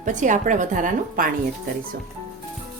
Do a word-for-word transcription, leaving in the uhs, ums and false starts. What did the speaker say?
પછી આપણે વધારાનું પાણી એડ કરીશું.